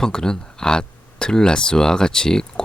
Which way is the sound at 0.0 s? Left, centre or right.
Centre.